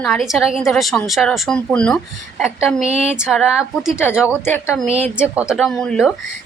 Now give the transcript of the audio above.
নারী ছাড়া কিন্তু একটা সংসার অসম্পূর্ণ। একটা মেয়ে ছাড়া প্রতিটা জগতে একটা মেয়ের যে কতটা মূল্য।